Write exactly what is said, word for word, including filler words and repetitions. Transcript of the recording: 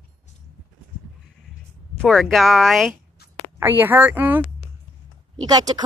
Poor guy. Are you hurting? You got the